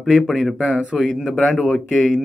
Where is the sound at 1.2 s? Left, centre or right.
Centre.